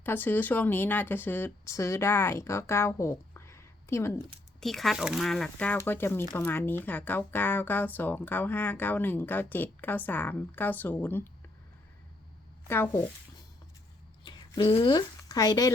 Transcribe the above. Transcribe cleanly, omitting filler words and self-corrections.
ถ้าซื้อช่วงนี้น่าจะซื้อได้ก็96ที่คัดออกมาหลัก9ก็จะมีประมาณนี้ค่ะ 99 92 95 91 97 93 90 96 หรือใครได้